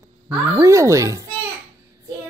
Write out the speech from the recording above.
Really?